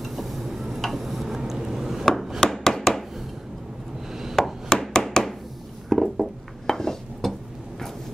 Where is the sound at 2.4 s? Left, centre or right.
Centre.